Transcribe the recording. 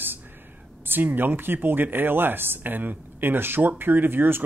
Seen young people get ALS and in a short period of years go